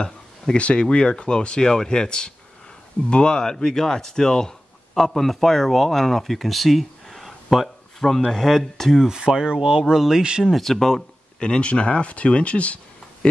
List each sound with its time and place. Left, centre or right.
0.6 s speech: left; by 9.0 s centre
9.0 s speech: centre
10.4 s speech: centre
11.3 s speech: left